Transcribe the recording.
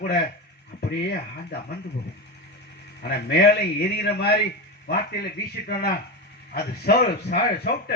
கூட அப்படியே ஆண்டு அமர்ந்து போகும். ஆனா மேலே எரிகிற மாதிரி வார்த்தையில வீசிட்டோம்னா அது சவுட்ட.